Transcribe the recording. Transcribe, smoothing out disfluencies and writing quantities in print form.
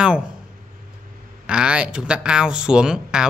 Out. Đấy, chúng ta out xuống.